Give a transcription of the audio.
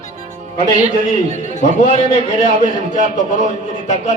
અને એ જદી ભગવાન એને ઘરે આવે છે, વિચાર તો કરો, એની તાકાત.